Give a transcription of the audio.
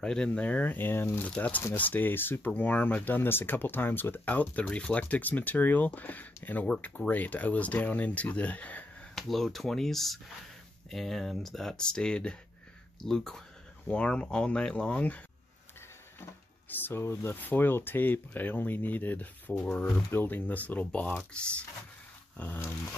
Right in there, and that's going to stay super warm. I've done this a couple times without the Reflectix material, and it worked great. I was down into the low 20s, and that stayed lukewarm all night long. So the foil tape I only needed for building this little box.